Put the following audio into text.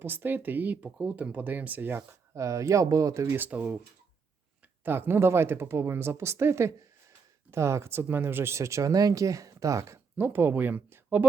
Пустити і покрутимо, подивимося, як. Я обороти виставив. Так, ну давайте попробуємо запустити. Так, тут в мене вже все чорненьке. Так, ну пробуємо.